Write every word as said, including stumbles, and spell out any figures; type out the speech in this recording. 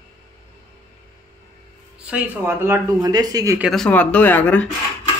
सही स्वाद लाडू है देसी घी के तो स्वाद होया कर।